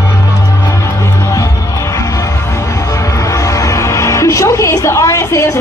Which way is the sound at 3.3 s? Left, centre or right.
Left.